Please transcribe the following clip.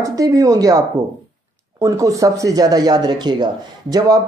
डांटते भी होंगे आपको, उनको सबसे ज़्यादा याद रखिएगा। जब आप।